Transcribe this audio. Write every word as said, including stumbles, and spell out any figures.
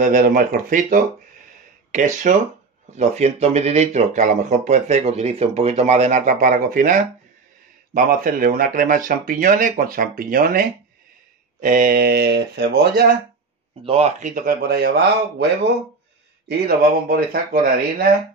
Desde lo mejorcito, queso, doscientos mililitros, que a lo mejor puede ser que utilice un poquito más de nata para cocinar. Vamos a hacerle una crema de champiñones con champiñones, eh, cebolla, dos ajitos que hay por ahí abajo, huevos, y lo vamos a embolizar con harina.